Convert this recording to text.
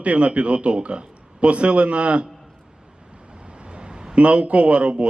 Спортивна підготовка, посилена наукова робота.